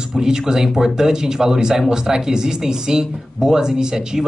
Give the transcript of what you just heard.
Políticos. É importante a gente valorizar e mostrar que existem sim boas iniciativas.